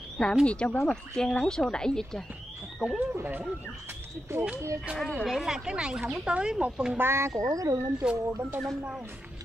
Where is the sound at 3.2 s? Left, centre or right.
Right.